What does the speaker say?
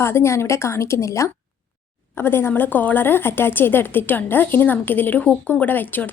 അത് ഞാനിവിടെ കാണിക്കുന്നില്ല. അപ്പോൾ ദേ നമ്മൾ കോളർ അറ്റാച്ച് ചെയ്തെടുത്തിട്ടുണ്ട്. ഇനി നമുക്കിതിലൊരു ഹുക്കും കൂടെ വെച്ച്.